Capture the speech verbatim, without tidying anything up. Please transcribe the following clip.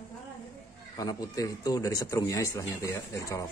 Warna putih itu dari setrumnya istilahnya itu ya, dari colokan.